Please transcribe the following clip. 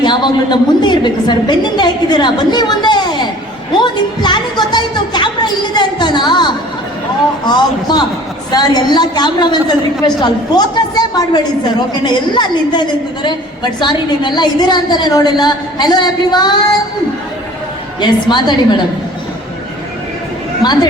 ಯಾವಾಗ್ಲೂ ನಮ್ಮ ಮುಂದೆ ಇರ್ಬೇಕು ಸರ್. ಬೆನ್ನಿಂದ ಹಾಕಿದ್ದೀರಾ, ಬನ್ನಿ ಮುಂದೆ. ಓ, ನಿಮ್ ಪ್ಲಾನಿಂಗ್ ಗೊತ್ತಾಯ್ತು, ಕ್ಯಾಮ್ರಾ ಇಲ್ಲಿದೆ ಅಂತನಾ? ಅಬ್ಬಾ ಸರ್, ಎಲ್ಲ ಕ್ಯಾಮ್ರಾಮನ್ ರಿಕ್ವೆಸ್ಟ್, ಅಲ್ಲಿ ಫೋಕಸ್ಸೇ ಮಾಡಬೇಡಿ ಸರ್, ಓಕೆನಾ? ಎಲ್ಲ ಅಲ್ಲಿಂದ ನಿಂತಿದ್ದಾರೆ. ಬಟ್ ಸಾರಿ, ನೀವೆಲ್ಲ ಇದೀರಾ ಅಂತಾನೆ ನೋಡಿಲ್ಲ. Hello everyone. S, ಮಾತಾಡಿ ಮೇಡಮ್, ಮಾತಾಡಿ.